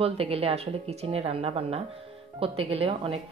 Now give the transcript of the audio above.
বলতে গেলে আসলে কিচেনে রান্না বান্না করতে গেলে অনেক।